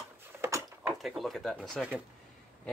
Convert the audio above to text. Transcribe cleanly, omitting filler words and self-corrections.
I'll take a look at that in a second.